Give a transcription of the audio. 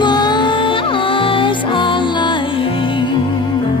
My eyes are lying.